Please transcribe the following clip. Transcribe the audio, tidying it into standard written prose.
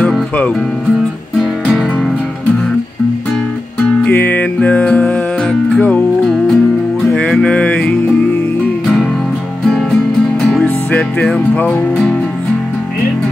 Post. In the cold and the heat, we set them poles.